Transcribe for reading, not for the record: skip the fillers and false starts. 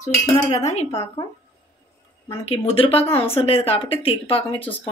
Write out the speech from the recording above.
చూస్తున్నారు కదా, ఈ పాకం మనకి ముదురు పాకం అవసరం లేదు కాబట్టి తీగ పాకమే చూసుకోండి.